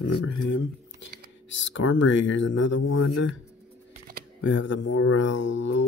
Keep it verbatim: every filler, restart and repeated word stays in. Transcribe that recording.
Remember him. Skarmory, here's another one. We have the Morello.